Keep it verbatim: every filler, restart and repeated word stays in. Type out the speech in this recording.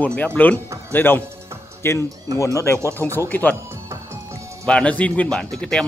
Nguồn biến áp lớn, dây đồng. Trên nguồn nó đều có thông số kỹ thuật và nó zin nguyên bản từ cái tem.